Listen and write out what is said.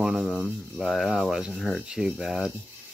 One of them, but I wasn't hurt too bad.